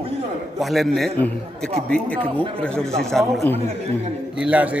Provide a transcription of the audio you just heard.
Wax leen ne équipe bi équipe bu région de Sine Saloum la. Di lancé.